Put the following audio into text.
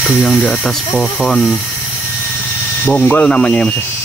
Itu yang di atas pohon bonggol namanya ya Mas.